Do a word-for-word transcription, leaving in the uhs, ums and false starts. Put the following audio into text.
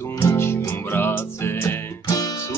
Atunci în brațe.